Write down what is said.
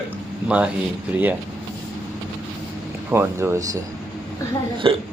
Mahi, Priya phone જોવે છે.